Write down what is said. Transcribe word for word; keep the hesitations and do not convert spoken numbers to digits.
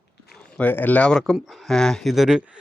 അപ്പോൾ എല്ലാവർക്കും ഇതൊരു.